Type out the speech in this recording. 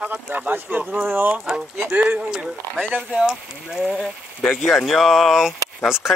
자, 맛있게 들어요. 예. 네, 형님. 많이 잡으세요. 네. 메기 안녕. 난 스카이.